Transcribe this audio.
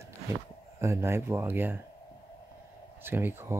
A night vlog, yeah. It's gonna be called.